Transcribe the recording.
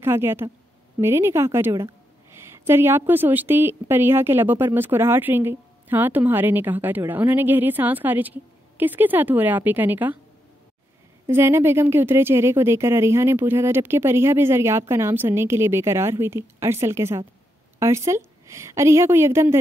लिखा गया था, मेरे निकाह का जोड़ा। ज़रियाब को सोचती परीहा के लबों पर मुस्कुराहट रेंग गई। हाँ, तुम्हारे निकाह का जोड़ा। उन्होंने गहरी सांस खारिज की। किसके साथ हो रहा है आप ही का निकाह? ज़ैनब बेगम के उतरे चेहरे को देखकर अरीहा ने पूछा था, जबकि परीहा भी ज़रियाब का नाम सुनने के लिए बेकरार हुई थी। अरसल के साथ। अरसल? अरीहा को एकदम।